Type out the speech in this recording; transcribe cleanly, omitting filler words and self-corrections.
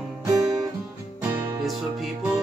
It's for people.